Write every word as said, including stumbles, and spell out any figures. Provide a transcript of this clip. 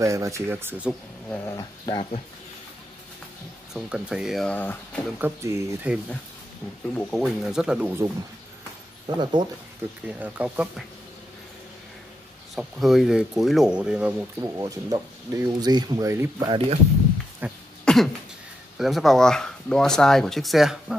Về và chỉ việc sử dụng đạp thôi, không cần phải uh, nâng cấp gì thêm nữa. Một cái bộ cấu hình rất là đủ dùng, rất là tốt, cực kỳ uh, cao cấp này. Sóc hơi rồi cối lỗ rồi và một cái bộ chuyển động đê u giê mười lít ba đĩa. Em sẽ vào đo size của chiếc xe.